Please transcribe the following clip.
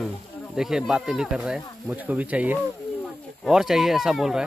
देखिए बातें भी कर रहे हैं, मुझको भी चाहिए और चाहिए ऐसा बोल रहा है।